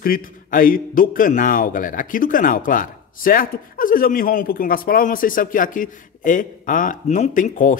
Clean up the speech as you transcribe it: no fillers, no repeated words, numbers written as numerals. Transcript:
Inscrito aí do canal, galera. Aqui do canal, claro, certo? Às vezes eu me enrolo um pouquinho com as palavras, mas vocês sabem que aqui não tem corte.